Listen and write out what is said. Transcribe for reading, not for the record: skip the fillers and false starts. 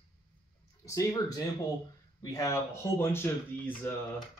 Say, for example, we have a whole bunch of these